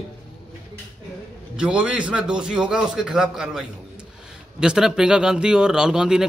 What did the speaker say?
जो भी इसमें दोषी होगा उसके खिलाफ कार्रवाई होगी। जिस तरह प्रियंका गांधी और राहुल गांधी ने।